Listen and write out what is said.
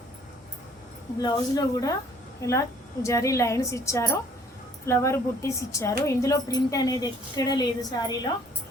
బ్లౌజ్లో కూడా ఇలా జరీ లైన్స్ ఇచ్చారు, ఫ్లవర్ బుట్టీస్ ఇచ్చారు. ఇందులో ప్రింట్ అనేది ఎక్కడ లేదు శారీలో.